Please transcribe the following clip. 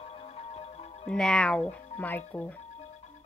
Now, Michael.